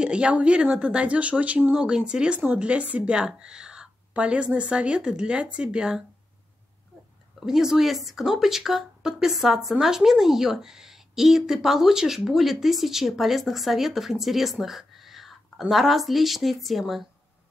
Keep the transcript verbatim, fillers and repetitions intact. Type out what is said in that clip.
Я уверена, ты найдешь очень много интересного для себя. Полезные советы для тебя. Внизу есть кнопочка «Подписаться». Нажми на нее, и ты получишь более тысячи полезных советов, интересных на различные темы.